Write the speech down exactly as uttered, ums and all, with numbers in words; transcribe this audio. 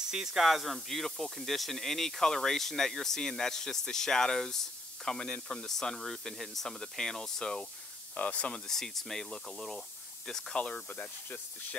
Seats, guys, are in beautiful condition. Any coloration that you're seeing, that's just the shadows coming in from the sunroof and hitting some of the panels. So uh, some of the seats may look a little discolored, but that's just the shadows.